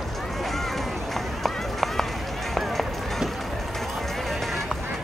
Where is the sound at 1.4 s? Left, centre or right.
Centre.